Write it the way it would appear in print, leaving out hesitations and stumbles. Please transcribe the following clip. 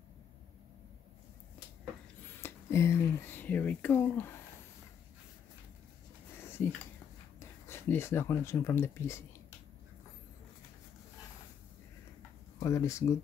And here we go. See, this is the connection from the PC. Color is good.